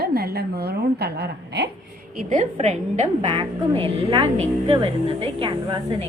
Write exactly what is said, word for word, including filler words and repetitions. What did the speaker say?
നല്ല മെറൂൺ കളറാണ്. ഇത് ഫ്രണ്ടും ബാക്കും എല്ലാം നെക്ക് വരുന്നത് ക്യാൻവാസ്.